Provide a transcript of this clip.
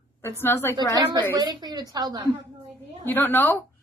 It smells like The camera's raspberries. waiting for you to tell them. I have no idea. You don't know?